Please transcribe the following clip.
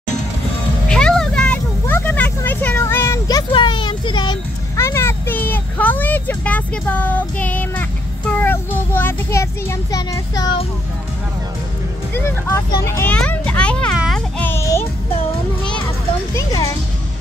Hello guys, welcome back to my channel, and guess where I am today? I'm at the college basketball game for Louisville at the KFC Yum Center. So this is awesome, and I have a foam hand, a foam finger.